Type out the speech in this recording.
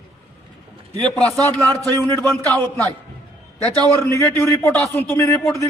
हे प्रसाद लाडचं युनिट बंद का होत नाही? त्याच्यावर निगेटिव्ह रिपोर्ट असून तुम्ही रिपोर्ट दिले.